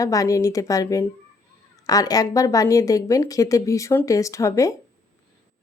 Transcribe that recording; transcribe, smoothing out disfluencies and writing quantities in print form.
বানিয়ে নিতে পারবেন। আর একবার বানিয়ে দেখবেন, খেতে ভীষণ টেস্ট হবে।